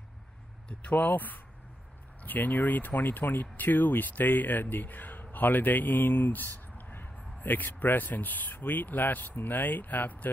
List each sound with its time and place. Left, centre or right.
0.7 s speech: left